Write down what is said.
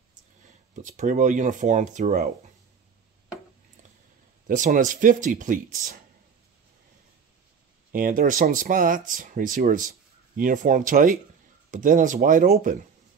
But it's pretty well uniform throughout. This one has 50 pleats. And there are some spots where you see where it's uniform tight, but then it's wide open.